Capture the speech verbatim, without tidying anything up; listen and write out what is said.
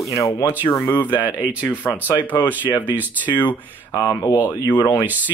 You know, once you remove that A two front sight post, you have these two, um, well, you would only see